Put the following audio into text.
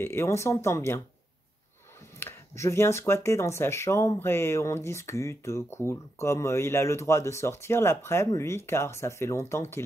Et on s'entend bien. Je viens squatter dans sa chambre et on discute, cool. Comme il a le droit de sortir l'après-midi, lui, car ça fait longtemps qu'il